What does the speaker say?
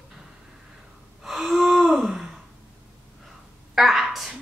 All right.